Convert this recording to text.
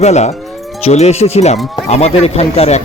বেলা চলে এসেছিলাম আমাদের এখানকার এক।